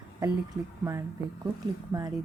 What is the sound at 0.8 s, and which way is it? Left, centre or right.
A woman's voice, centre.